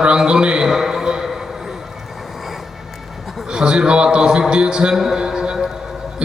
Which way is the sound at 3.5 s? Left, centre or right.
Centre.